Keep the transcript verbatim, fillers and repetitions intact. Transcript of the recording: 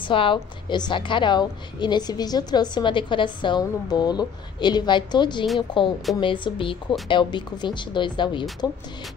Pessoal, eu sou a Carol e nesse vídeo eu trouxe uma decoração no bolo. Ele vai todinho com o mesmo bico, é o bico vinte e dois da Wilton.